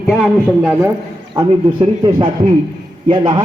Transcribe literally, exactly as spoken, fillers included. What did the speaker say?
त्या अनुषंगानं आम्ही दुसरी ते सातवी या लहान.